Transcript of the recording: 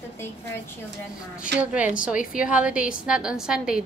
To take care of children, ma'am. Children. So if your holiday is not on Sunday,